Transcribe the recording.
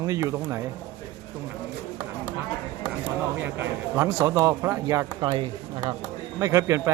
นี่อยู่ตรงไหน ตรงหลังพักหลังสอนอพระยาไกร หลังสนพระยาไกรนะครับ ไม่เคยเปลี่ยนแปลง.